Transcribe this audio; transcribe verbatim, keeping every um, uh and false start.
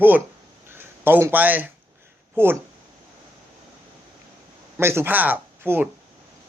พูด ตรงไป พูด ไม่สุภาพพูด